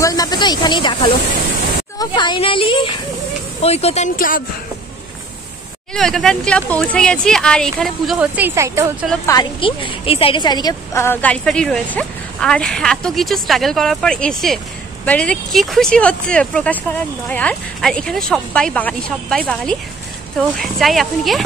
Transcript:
Google ম্যাপে তো এখানেই দেখালো। তো ফাইনালি ঐকতান ক্লাব পৌঁছে গেছি। আর এখানে পুজো হচ্ছে। এই সাইডটা হচ্ছে হলো পার্কিং, এই সাইডে চারিদিকে গাড়ি ফাড়ি রয়েছে। আর এত কিছু স্ট্রাগল করার পর এসে বাইরে যে কি খুশি হচ্ছে প্রকাশ করার নয়। আর এখানে সবাই বাঙালি, সবাই বাঙালি। তো যাই এখন গিয়ে।